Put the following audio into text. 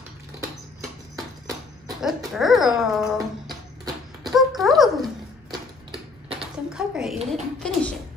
Good girl. Good girl. Don't cover it, you didn't finish it.